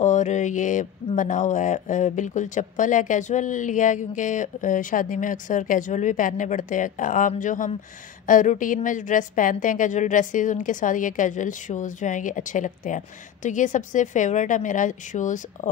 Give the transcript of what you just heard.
और ये बना हुआ है, बिल्कुल चप्पल है, कैजुअल लिया है क्योंकि शादी में अक्सर कैजुअल भी पहनने पड़ते हैं। आम जो हम रूटीन में जो ड्रेस पहनते हैं कैजुअल ड्रेसेस, उनके साथ ये कैजुअल शूज़ जो हैं ये अच्छे लगते हैं। तो ये सबसे फेवरेट है मेरा शूज़।